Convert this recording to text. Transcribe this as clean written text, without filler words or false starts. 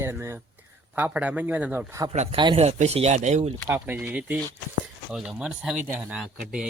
અને ફાફડા મંગાવ્યા હતા તો ફાફડા ખાઈ લીધા, પછી યાદ આવ્યું ફાફડા જેવી હતી. હવે તો મરસા આવી જાય ને આ કઢી.